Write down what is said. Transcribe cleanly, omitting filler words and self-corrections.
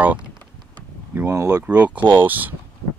You want to look real close.